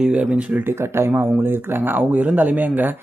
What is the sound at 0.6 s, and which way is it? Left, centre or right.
Speech, right.